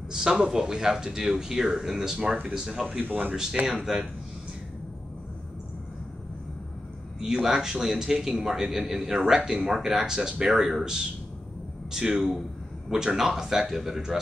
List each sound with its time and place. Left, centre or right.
0.1 s speech: centre
3.0 s speech: right
3.8 s speech: centre
7.4 s speech: centre